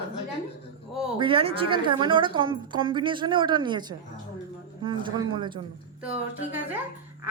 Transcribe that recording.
বিরিয়ানি? ও। Biryani chicken খায়, মানে ওরা কম্বিনেশনে ওটা নিয়েছে। ঝোলমোলের জন্য। তো ঠিক আছে।